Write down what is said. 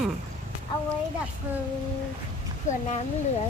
เอาไว้ดับเพลิงเผื่อน้ำเหลือ